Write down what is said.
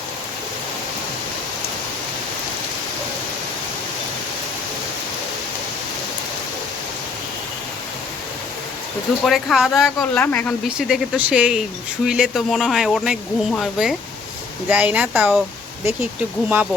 তো দুপুরে খাওয়া দাওয়া করলাম, এখন বৃষ্টি দেখে তো সেই শুইলে তো মনে হয় অনেক ঘুম হবে, যাই না, তাও দেখি একটু ঘুমাবো।